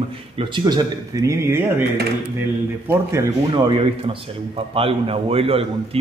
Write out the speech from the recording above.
Los chicos ya tenían idea del deporte, alguno había visto, no sé, algún papá, algún abuelo, algún tío.